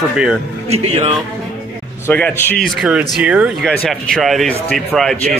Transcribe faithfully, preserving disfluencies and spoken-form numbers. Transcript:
For beer. You know? So I got cheese curds here. You guys have to try these deep fried cheese.